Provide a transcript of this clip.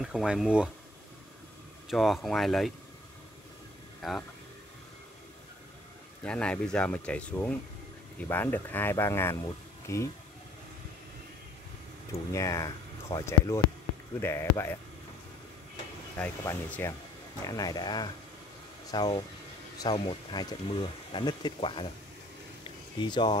Không ai mua, cho không ai lấy. Đó. Nhãn này bây giờ mà chảy xuống thì bán được 2-3 ngàn một ký. Chủ nhà khỏi chảy luôn, cứ để vậy. Đây các bạn nhìn xem, nhãn này đã sau 1-2 trận mưa đã nứt hết quả rồi. Lý do.